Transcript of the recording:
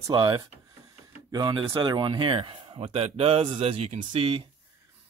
It's live. Go on to this other one here. What that does is, as you can see,